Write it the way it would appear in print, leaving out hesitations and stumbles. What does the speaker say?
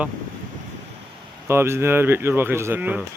Daha bizi neler bekliyor bakacağız hep beraber.